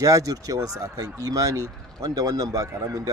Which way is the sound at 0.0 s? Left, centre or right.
Right.